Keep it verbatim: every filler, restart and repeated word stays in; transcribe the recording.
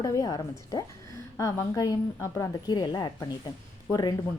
போடவே ஆரம்பிச்சிட்டேன். வெங்காயம் அப்புறம் அந்த கீரையெல்லாம் ஆட் பண்ணிட்டேன். ஒரு ரெண்டு மூணு.